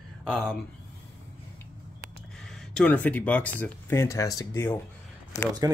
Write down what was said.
250 bucks is a fantastic deal, because I was going to